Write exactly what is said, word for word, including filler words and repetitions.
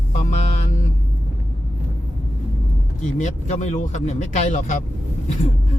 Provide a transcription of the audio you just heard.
ประมาณ กี่เมตรก็ไม่รู้ครับเนี่ยไม่ไกลหรอกครับ